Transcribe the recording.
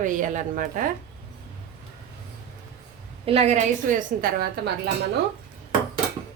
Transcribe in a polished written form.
వేయాలన్నమాట. ఇలాగ రైస్ వేసిన తర్వాత మరలా మనం